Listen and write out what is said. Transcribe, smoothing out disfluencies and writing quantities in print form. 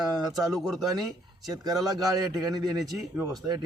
चालू करतो आणि शेतकऱ्याला गाळ या ठिकाणी देण्याची व्यवस्था या.